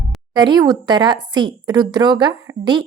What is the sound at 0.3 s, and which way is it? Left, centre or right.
Speech, centre.